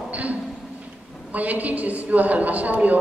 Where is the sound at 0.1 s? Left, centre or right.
Right.